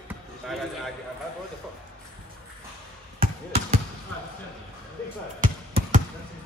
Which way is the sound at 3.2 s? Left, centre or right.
Right.